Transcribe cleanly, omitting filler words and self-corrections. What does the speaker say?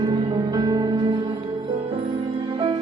(no speech)